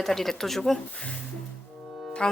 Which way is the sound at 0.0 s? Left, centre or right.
Centre.